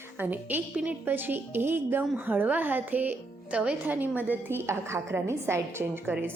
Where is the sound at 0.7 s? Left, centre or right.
Right.